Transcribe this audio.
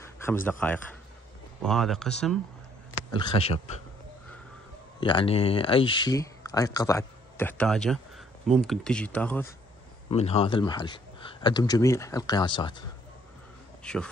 5 دقائق. وهذا قسم الخشب، يعني أي شيء، أي قطعة تحتاجه ممكن تجي تاخذ من هذا المحل، عندهم جميع القياسات. شوف.